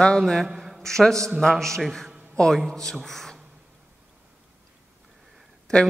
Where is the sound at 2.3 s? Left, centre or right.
Centre.